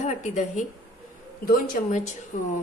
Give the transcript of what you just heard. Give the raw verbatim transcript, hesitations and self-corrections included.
वाटी दही, दोन चम्मच.